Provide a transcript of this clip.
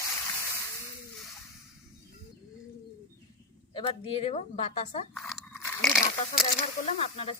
এবার দিয়ে দেবো বাতাসা। আমি বাতাসা ব্যবহার করলাম, আপনারা।